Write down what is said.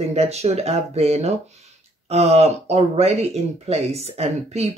That should have been already in place, and people.